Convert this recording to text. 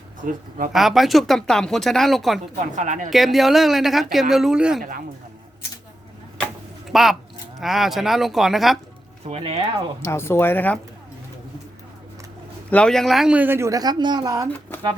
คือเรา ไปชุบต่ำๆคนชนะลงก่อน ก่อนเข้าร้านเนี่ย เกมเดียวเลิกเลยนะครับ เกมเดียวรู้เรื่อง จะล้างมือก่อนนะ ปับชนะลงก่อนนะครับ สวยแล้ว สวยนะครับ เรายังล้างมือกันอยู่นะครับ หน้าร้าน ก็